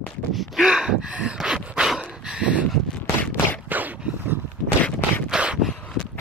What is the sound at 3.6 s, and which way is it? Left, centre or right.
Dog, right.